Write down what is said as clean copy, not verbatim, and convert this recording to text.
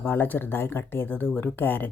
സവാള ചെറുതായി കട്ട് ചെയ്തത്, ഒരു ക്യാരറ്റ്.